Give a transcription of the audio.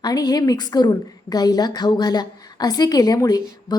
आणि हे मिक्स करून गाईला खाऊ घाला. असे केल्यामुळे.